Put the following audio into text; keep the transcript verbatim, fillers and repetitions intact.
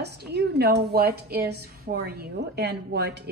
You know what is for you and what